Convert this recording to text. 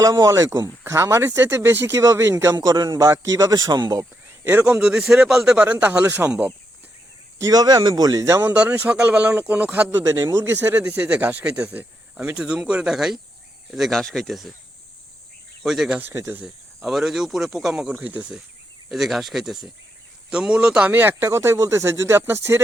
আসসালামু আলাইকুম। খামারের চাইতে বেশি কিভাবে ইনকাম করেন বা কিভাবে সম্ভব, এরকম যদি ছেড়ে পালতে পারেন তাহলে সম্ভব। কিভাবে আমি বলি, যেমন ধরেন সকালবেলা কোনো খাদ্য দেয় নেই, মুরগি ছেড়ে দিছে, এই যে ঘাস খাইতেছে, আমি একটু জুম করে দেখাই, এই যে ঘাস খাইতেছে, ওই যে ঘাস খাইতেছে, আবার ওই যে উপরে পোকামাকড় খাইতেছে, এই যে ঘাস খাইতেছে। তো মূলত আমি একটা কথাই বলতে চাই, যদি আপনার ছেড়ে